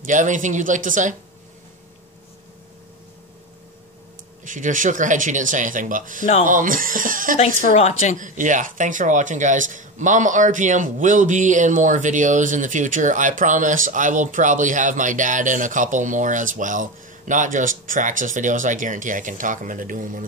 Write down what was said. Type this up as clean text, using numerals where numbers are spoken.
Do you have anything you'd like to say? She just shook her head. She didn't say anything, but... No. Thanks for watching. Yeah, thanks for watching, guys. Mama RPM will be in more videos in the future. I promise. I will probably have my dad in a couple more as well. Not just Traxxas videos. I guarantee I can talk him into doing one of